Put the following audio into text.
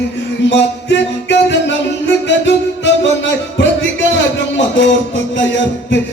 മധ്യകരനന്ന് കരുത്തവനായി പ്രതികാരം അതോർത്തു കയർത്ത്.